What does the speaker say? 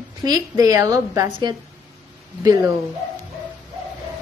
Click the yellow basket below.